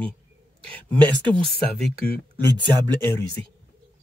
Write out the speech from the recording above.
Mais est-ce que vous savez que le diable est rusé?